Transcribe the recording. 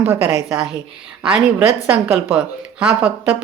करायचा आहे आणि व्रत संकल्प हा फक्त.